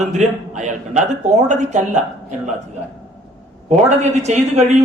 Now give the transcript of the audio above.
സ്വാതന്ത്ര്യം അയാൾക്കുണ്ട്. അത് കോടതിക്കല്ല എന്നുള്ള അധികാരം. കോടതി അത് ചെയ്തു കഴിയും.